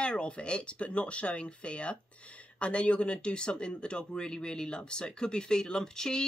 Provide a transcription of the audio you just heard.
of it, but not showing fear. And then you're going to do something that the dog really, really loves. So it could be feed a lump of cheese.